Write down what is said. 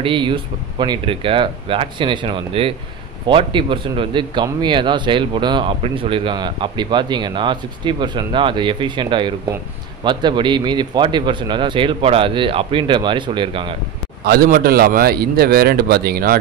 Use பண்ணிகிட்டு இருக்க vaccination வந்து 40% வந்து கம்மியாக தான் செயல்படும் அப்படின்னு சொல்லியிருக்காங்க. அப்படி பார்த்தீங்கன்னா 60% தான் அது எஃபிஷியண்ட்டாக இருக்கும், மற்றபடி மீதி 40% வந்து செயல்படாது அப்படின்ற மாதிரி சொல்லியிருக்காங்க. அது மட்டும் இல்லாமல் இந்த வேரியண்ட் பார்த்தீங்கன்னா